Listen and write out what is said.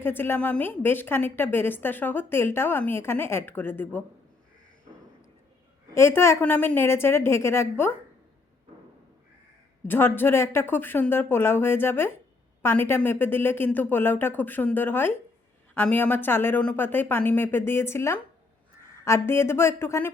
রেখেছিলাম আমি বেশ খানিকটা বেরেস্তা সহ তেলটাও আমি এখানে অ্যাড করে দিব। এই তো এখন আমি নেড়ে চেড়ে ঢেকে রাখবো। ঝরঝরে একটা খুব সুন্দর পোলাও হয়ে যাবে। পানিটা মেপে দিলে কিন্তু পোলাওটা খুব সুন্দর হয়। আমি আমার চালের অনুপাতেই পানি মেপে দিয়েছিলাম। আর দিয়ে দেবো একটুখানি।